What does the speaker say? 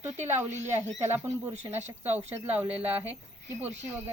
ती लावलेली आहे, त्याला पण बुरशीनाशकचं औषध लावलेलं आहे की बुरशी वगैरे.